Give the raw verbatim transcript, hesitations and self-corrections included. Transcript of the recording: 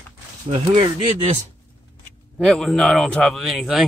But whoever did this, that was not on top of anything.